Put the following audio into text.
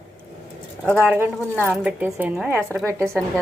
ఒక అరగంట ముందు నానబెట్టేసాను, ఎసరు పెట్టేసాను.